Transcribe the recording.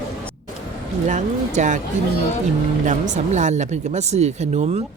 หลังจากกินอิ่มหนำสำราญแล้วเพิ่นก็มาซื้อขนม